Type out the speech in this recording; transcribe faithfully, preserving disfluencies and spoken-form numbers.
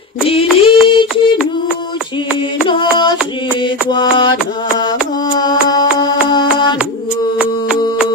Ndiri chinhu chinozvidzwa navanhu.